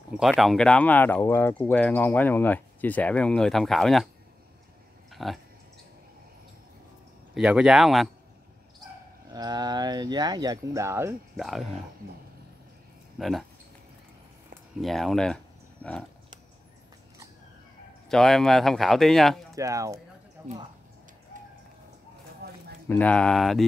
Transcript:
Có trồng cái đám đậu cu que ngon quá nha mọi người, chia sẻ với mọi người tham khảo nha. À. Bây giờ có giá không anh? Giá giờ cũng đỡ. Đỡ hả? Đây nè, nhà ông đây nè. Đó. Cho em tham khảo tí nha. Chào. Mình đi.